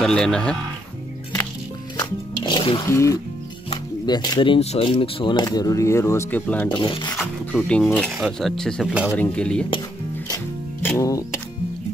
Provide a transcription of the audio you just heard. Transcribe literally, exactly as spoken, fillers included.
कर लेना है, क्योंकि बेहतरीन सॉइल मिक्स होना ज़रूरी है रोज़ के प्लांट में फ्रूटिंग और अच्छे से फ्लावरिंग के लिए। तो।